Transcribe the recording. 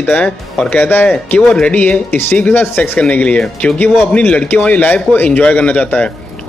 है और कहता है कि वो रेडी है स्टीव के साथ सेक्स करने के लिए, क्योंकि वो अपनी लड़कियों वाली लाइफ को एंजॉय करना चाहता है।